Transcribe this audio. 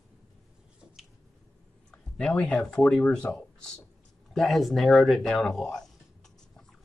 Now we have 40 results. That has narrowed it down a lot.